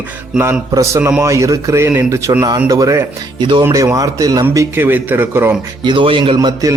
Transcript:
நான் பிரசன்னமாய் இருக்கிறேன் என்று சொன்ன ஆண்டவரே, இதோ உம்முடைய வார்த்தையில் நம்பிக்கை வைத்திருக்கிறோம். இதோ எங்கள் மத்தியில்.